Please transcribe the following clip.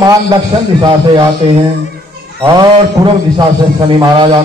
दक्षिण दिशा से आते हैं और पूर्व दिशा से शनि महाराज।